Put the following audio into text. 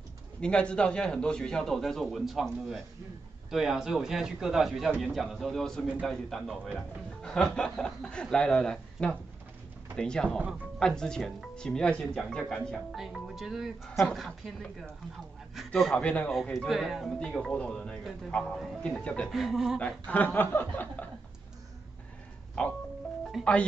你应该知道，现在很多学校都有在做文创，对不对？嗯。对啊，所以我现在去各大学校演讲的时候，都会顺便带一些单楼回来。来来来，那等一下哈，按之前，是不是要先讲一下感想？哎，我觉得做卡片那个很好玩。做卡片那个 OK，就是我们第一个 photo 的那个。对对。好好，给你接点来。好。哎。